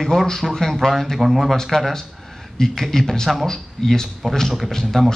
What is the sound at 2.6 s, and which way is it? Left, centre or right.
Speech, centre.